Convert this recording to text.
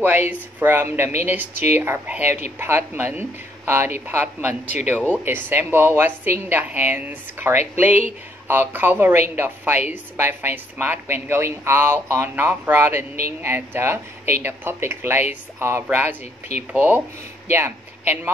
Ways from the Ministry of Health Department to do. Example, washing the hands correctly, or covering the face by face mask when going out, or not running in the public place or crowded people. Yeah, and.